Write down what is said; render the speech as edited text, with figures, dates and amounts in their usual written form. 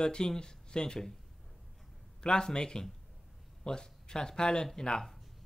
13th century, glassmaking was transparent enough.